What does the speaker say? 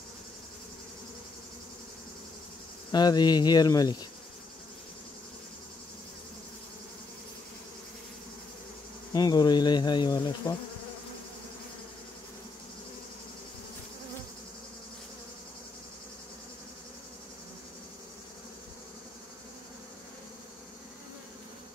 هذه هي الملكة. انظروا إليها أيها الإخوة.